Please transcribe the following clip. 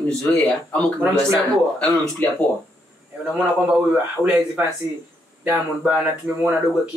Ukimzoea ama ukimjua sana Unamchukulia poa. Au unamchukulia poa. Unamwona kwamba huyu ule hawezi fanya, si Diamond bana, tumemwona dogo.